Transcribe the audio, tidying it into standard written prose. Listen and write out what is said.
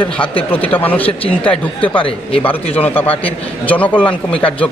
হাতে, প্রতিটা মানুষের চিন্তায় ঢুকতে পারে এই ভারতীয় জনতা পার্টির জনকল্যাণকামী।